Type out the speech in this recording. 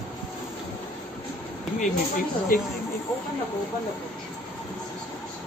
एक मिनिट, एक एक एक. ओपन नको, ओपन नको.